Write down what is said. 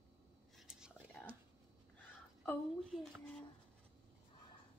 Oh yeah. Oh yeah.